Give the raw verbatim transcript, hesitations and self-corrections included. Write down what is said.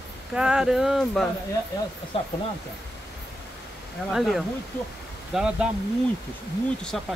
Caramba! Olha, é, é, essa planta, ela dá Ali, ó. muito, ela dá muitos, muitos sapatinhos.